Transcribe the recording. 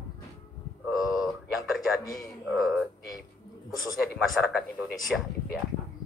yang terjadi khususnya di masyarakat Indonesia gitu ya.